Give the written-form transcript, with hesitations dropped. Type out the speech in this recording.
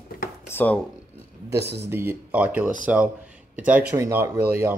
So this is the Oculocell. It's actually not really